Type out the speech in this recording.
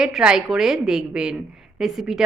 Try করে দেখবেন। রেসিপিটা।